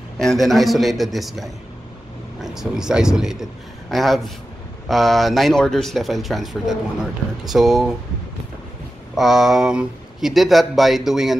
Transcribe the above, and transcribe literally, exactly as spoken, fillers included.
And then isolated this guy. Right, so he's isolated. I have uh, nine orders left. I'll transfer that one order. Okay, so um, he did that by doing an